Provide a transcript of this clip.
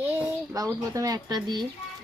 বাবুর প্রথমে একটা দিই।